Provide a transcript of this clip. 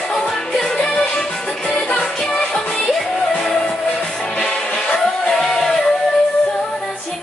화끈해 더 뜨겁게. Only you. 쏟아진.